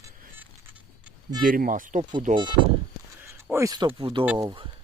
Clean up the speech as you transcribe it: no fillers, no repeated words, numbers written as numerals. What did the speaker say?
Дерьма, сто пудов. Ой, сто пудов.